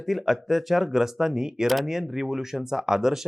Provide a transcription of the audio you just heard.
अत्याचारग्रस्तांनी इराणियन रिव्होल्युशनचा आदर्श.